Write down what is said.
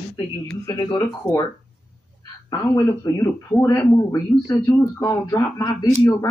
You thinking you finna go to court. I'm waiting for you to pull that move where you said you was gonna drop my video.